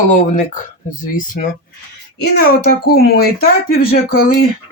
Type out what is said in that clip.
Половник, звісно. І на отакому етапі вже, коли